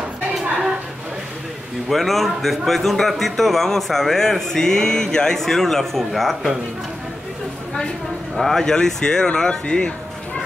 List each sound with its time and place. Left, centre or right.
1.9 s a man's voice: centre
8.4 s speech: centre
8.6 s a man's voice: centre